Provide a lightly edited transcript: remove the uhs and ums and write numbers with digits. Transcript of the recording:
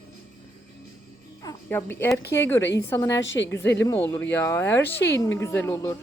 Ya bir erkeğe göre insanın her şeyi güzeli mi olur ya? Her şeyin mi güzel olur?